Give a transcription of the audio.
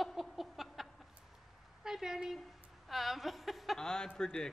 Hi, Benny. I predict.